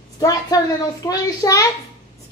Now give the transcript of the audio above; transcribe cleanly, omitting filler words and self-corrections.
Start turning in those screenshots.